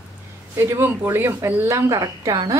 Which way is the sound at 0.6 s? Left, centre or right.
Right.